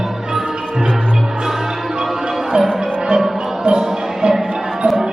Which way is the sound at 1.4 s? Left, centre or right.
Centre.